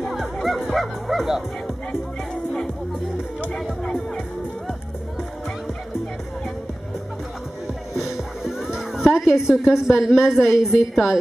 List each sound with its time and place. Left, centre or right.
0.2 s music: centre
1.9 s music: centre
3.8 s music: centre
7.6 s music: centre